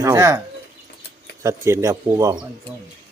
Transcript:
เฮา เด้อ ชัดเจนแล้วปู่เว้า ฟันธง